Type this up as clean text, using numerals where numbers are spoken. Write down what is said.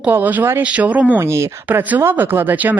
Коложварі, що в Румунії. Працював викладачем.